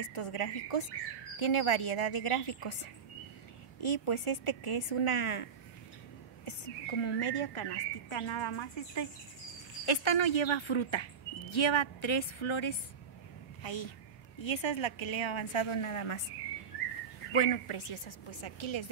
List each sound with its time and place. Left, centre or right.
0.0 s a woman's voice: left
1.4 s a woman's voice: left
17.3 s a woman's voice: left